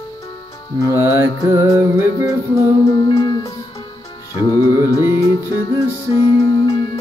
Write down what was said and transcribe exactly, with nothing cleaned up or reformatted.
Like a river flows surely to the sea.